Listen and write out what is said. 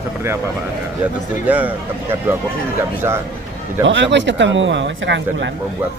Seperti apa, Pak? Ya tentunya ketika dua kursi tidak bisa Oh, aku wis ketemu, wis rangkulan. Membuat.